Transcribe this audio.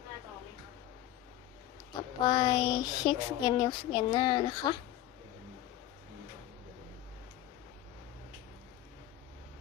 ต่อไปเช็คสแกนนิ้วสแกนหน้านะคะ